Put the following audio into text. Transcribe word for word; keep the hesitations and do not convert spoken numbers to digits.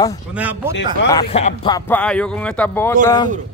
Con esas botas. Ajá, papá, yo con estas botas.